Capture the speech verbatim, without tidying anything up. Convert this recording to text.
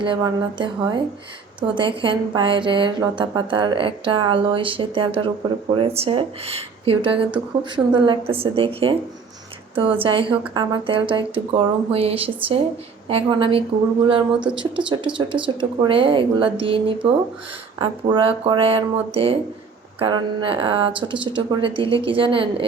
বানাতে হয়। তো দেখেন বাইরের লতা পাতার একটা আলো এসে তেলটার উপরে পড়েছে, ভিউটা কিন্তু খুব সুন্দর লাগতেছে দেখে। তো যাই হোক, আমার তেলটা একটু গরম হয়ে এসেছে। এখন আমি গুলগুলার মতো ছোট্ট ছোট্ট ছোট্ট ছোট্ট করে এগুলা দিয়ে নিব আর পুরা কড়াইয়ের মধ্যে, কারণ ছোট ছোট করে দিলে কি জানেন।